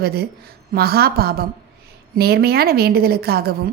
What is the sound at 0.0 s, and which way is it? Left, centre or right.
A woman's voice, right.